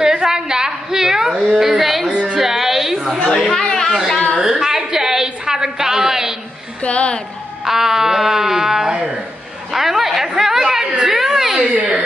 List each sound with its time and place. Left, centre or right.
0.0 s a sound: centre
1.5 s a woman's voice: centre
2.0 s music: right
2.3 s a sound: centre
3.3 s speech: centre
3.6 s a sound: centre
4.4 s a woman's voice: centre
6.8 s a woman's voice: left
7.6 s speech: centre
11.7 s speech: right